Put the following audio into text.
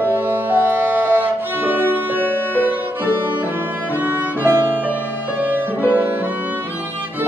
(no speech)